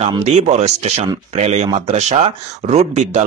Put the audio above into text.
রামদি বড় station, railway মাদ্রাসা road বিদ্যালয়।